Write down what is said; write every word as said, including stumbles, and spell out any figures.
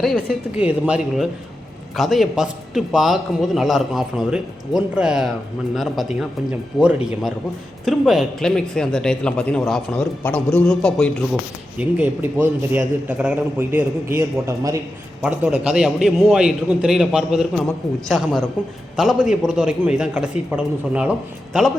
நிறைய விஷயத்துக்கு இது மாதிரி ஒரு கதையை ஃபஸ்ட்டு பார்க்கும்போது நல்லாயிருக்கும். Of an hour, ஒன்றரை மணி நேரம் பார்த்தீங்கன்னா கொஞ்சம் போர் அடிக்கிற மாதிரி இருக்கும். திரும்ப கிளைமேக்ஸு அந்த டயத்தில் பார்த்தீங்கன்னா ஒரு of an hour படம் விறுவிறுப்பாக போயிட்டுருக்கும். எங்கே எப்படி போகுதுன்னு தெரியாது, டக்கு டக்கு டக்குன்னு போயிட்டே இருக்கும். கியர் போட்ட மாதிரி படத்தோட கதை அப்படியே மூவ் ஆகிட்டு இருக்கும். திரையில் பார்ப்பதற்கும் நமக்கும் உற்சாகமாக இருக்கும். தளபதியை பொறுத்த வரைக்கும் இதுதான் கடைசி படம்னு சொன்னாலும் தளபதி.